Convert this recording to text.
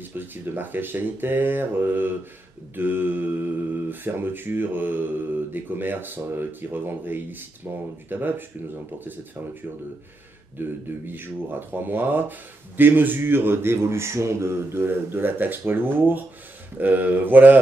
Dispositif de marquage sanitaire, de fermeture des commerces qui revendraient illicitement du tabac, puisque nous avons porté cette fermeture de 8 jours à 3 mois, des mesures d'évolution de la taxe poids lourd. Voilà.